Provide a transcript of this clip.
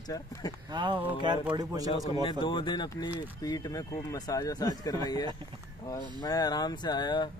हाँ वो खैर बॉडी पोस्चर उसका बहुत 2 दिन अपनी पीठ में खूब मसाज वसाज करवाई है और मैं आराम से आया।